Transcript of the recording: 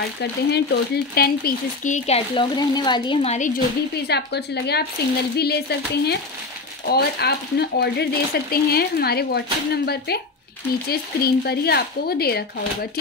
Start करते हैं। Total 10 pieces की कैटलॉग रहने वाली है हमारी। जो भी पीस आपको अच्छा लगे आप सिंगल भी ले सकते हैं और आप अपना ऑर्डर दे सकते हैं हमारे व्हाट्सएप नंबर पे, नीचे स्क्रीन पर ही आपको वो दे रखा होगा।